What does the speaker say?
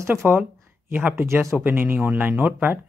First of all, you have to just open any online notepad.